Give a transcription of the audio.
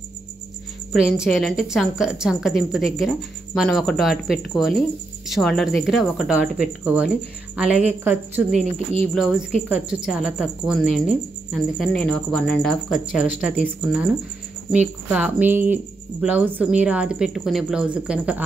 ఇప్పుడు ఏం చేయాలంటే చంకదింపు దగ్గర మనం ఒక డాట్ పెట్టుకోవాలి, షోల్డర్ దగ్గర ఒక డాట్ పెట్టుకోవాలి. అలాగే ఖర్చు దీనికి ఈ బ్లౌజ్కి ఖర్చు చాలా తక్కువ ఉందండి, అందుకని నేను ఒక 1.5 ఖర్చు ఎక్స్ట్రా తీసుకున్నాను. మీకు మీ బ్లౌజ్ మీరు ఆది పెట్టుకునే బ్లౌజ్ కనుక